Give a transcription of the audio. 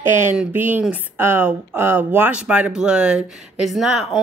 And being washed by the blood is not